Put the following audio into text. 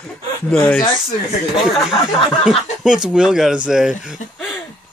Nice. He's actually recording. What's Will got to say?